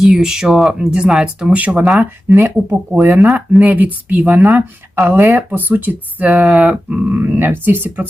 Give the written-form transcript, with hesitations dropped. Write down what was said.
Що дізнаються, тому що вона не упокоєна, не відспівана, але по суті ці всі процеси.